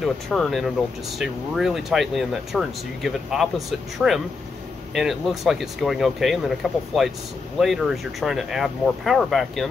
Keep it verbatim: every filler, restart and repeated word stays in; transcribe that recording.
A turn and it'll just stay really tightly in that turn. So you give it opposite trim and it looks like it's going okay, and then a couple flights later, as you're trying to add more power back in,